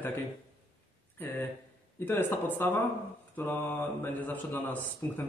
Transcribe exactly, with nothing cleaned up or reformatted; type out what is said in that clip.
Takiej. I to jest ta podstawa, która będzie zawsze dla nas punktem.